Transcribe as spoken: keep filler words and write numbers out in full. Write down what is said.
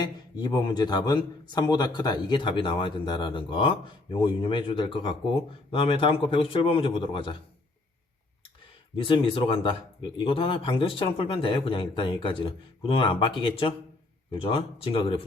이 번 문제 답은 삼보다 크다. 이게 답이 나와야 된다라는 거. 요거 유념해 줘야 될 것 같고, 그 다음에 다음 거 백오십칠 번 문제 보도록 하자. 밑은 밑으로 간다. 이것도 하나 방정식처럼 풀면 돼요. 그냥 일단 여기까지는. 부등호는 안 바뀌겠죠? 그죠? 증가 그래프.